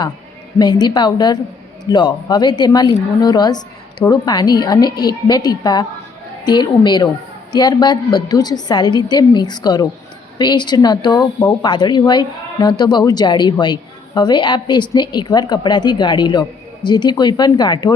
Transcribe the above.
મહેંદી powder લો. હવે તેમાં લીંબુનો રસ, થોડું પાણી અને એક બે ટીપા તેલ ઉમેરો. ત્યારબાદ બધું જ સારી રીતે મિક્સ કરો. પેસ્ટ ન તો બહુ પાતળી હોય, ન તો બહુ જાડી હોય. હવે આ પેસ્ટને એકવાર કપડાથી ગાળી લો, જેથી કોઈપણ ગાંઠો.